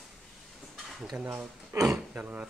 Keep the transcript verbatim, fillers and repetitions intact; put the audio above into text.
你看到要让它。